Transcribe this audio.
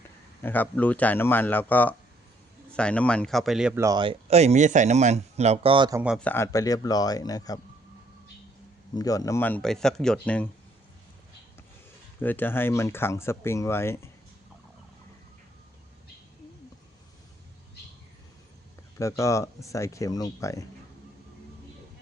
นะครับรูจ่ายน้ำมันแล้วก็ ใส่น้ำมันเข้าไปเรียบร้อย เอ้ยไม่ใช่ใส่น้ำมัน เราก็ทำความสะอาดไปเรียบร้อยนะครับ หยดน้ำมันไปสักหยดหนึ่ง เพื่อจะให้มันขังสปริงไว้ แล้วก็ใส่เข็มลงไป